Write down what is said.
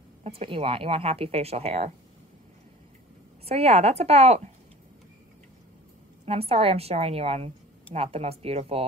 That's what you want. You want happy facial hair. So yeah, that's about, and I'm sorry I'm showing you on not the most beautiful.